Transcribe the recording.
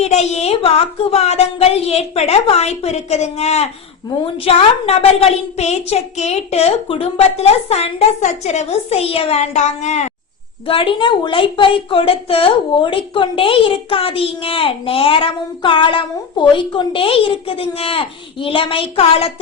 இடையே வாக்குவாதங்கள் ஏற்பட வாய்ப்பு இருக்குதுங்க. மூன்றாம் நபர்களின் பேச்ச கேட்டு குடும்பத்துல சண்டை சச்சரவு செய்ய வேண்டாங்க. கடின உழைப்பை கொடுத்து ஓடிக்கொண்டே இருக்காதீங்க. நேரமும் காலமும் போய்கொண்டே இருக்குதுங்க. இளமை காலத்துல.